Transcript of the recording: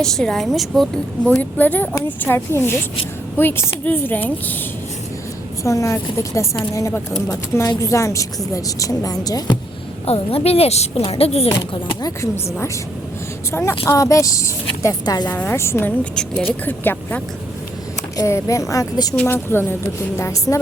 Liraymış. Boyutları 13 x 21. Bu ikisi düz renk. Sonra arkadaki desenlerine bakalım. Bak bunlar güzelmiş kızlar için bence. Alınabilir. Bunlar da düz renk olanlar, kırmızılar. Sonra A5 defterler var. Şunların küçükleri 40 yaprak. Benim arkadaşım bundan kullanıyordu din dersinde.